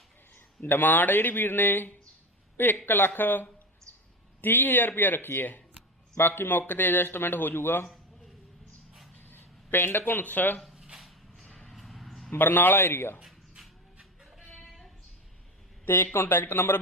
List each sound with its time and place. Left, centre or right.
0.6 s a man's voice: left
9.2 s a sound: left
10.2 s a man's voice: left
10.6 s a sound: centre
11.4 s vehicle: centre
11.7 s vehicle: centre
12.3 s a man's voice: left
14.5 s a sound: centre
15.8 s speech: left